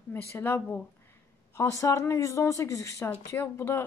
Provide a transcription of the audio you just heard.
Mesela bu. Hasarını %18 yükseltiyor. Bu da.